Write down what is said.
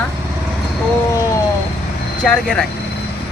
तो 4 घेर आहे.